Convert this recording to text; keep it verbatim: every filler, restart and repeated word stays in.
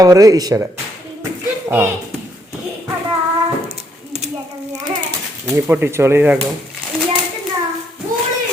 Cover ഈശോയുടെ. ആ, ഇനി പൊട്ടിച്ചോളി രാഘവം. ഇയാൾക്കെന്താ?